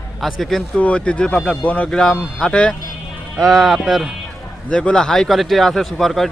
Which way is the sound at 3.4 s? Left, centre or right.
Centre.